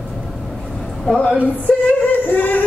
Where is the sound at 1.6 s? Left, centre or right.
Left.